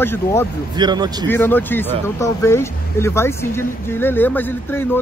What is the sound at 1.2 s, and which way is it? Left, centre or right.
Speech, centre.